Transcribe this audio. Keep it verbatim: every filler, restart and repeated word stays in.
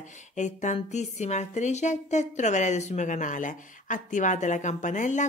E tantissime altre ricette troverete sul mio canale. Attivate la campanella.